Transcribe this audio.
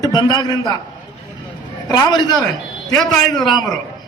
ಬಂದಾಗ್ರಿಂದ ರಾಮರಿದ್ದಾರೆ, ತ್ರೇತಾಯುಗದ ರಾಮರು.